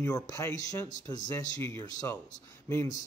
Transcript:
Your patience possess you your souls. Means